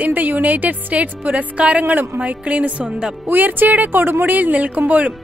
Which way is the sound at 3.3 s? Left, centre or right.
Right.